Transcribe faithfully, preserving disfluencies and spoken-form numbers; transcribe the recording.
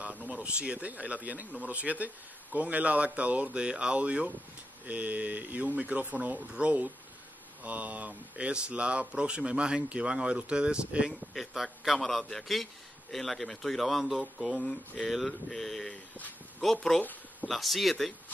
Número siete, ahí la tienen, número siete, con el adaptador de audio eh, y un micrófono Rode. Uh, es la próxima imagen que van a ver ustedes en esta cámara de aquí, en la que me estoy grabando con el eh, GoPro, la siete.